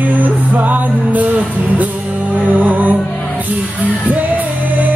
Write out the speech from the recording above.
Find the door if you can.